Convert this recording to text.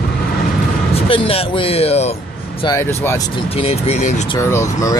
Spin that wheel. Sorry, I just watched Teenage Mutant Ninja Turtles. Remember